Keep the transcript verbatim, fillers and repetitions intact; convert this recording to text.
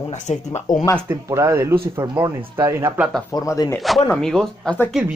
Una séptima o más temporada de Lucifer Morningstar en la plataforma de Netflix. Bueno amigos, hasta aquí el video.